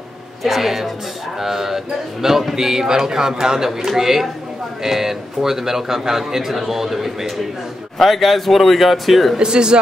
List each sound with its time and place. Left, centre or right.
0.4 s a man's voice: centre
9.4 s speech: right